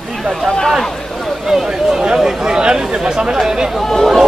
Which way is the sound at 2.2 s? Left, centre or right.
Right.